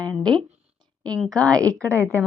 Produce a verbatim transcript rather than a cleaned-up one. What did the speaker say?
అండి. ఇంకా ఇక్కడైతే.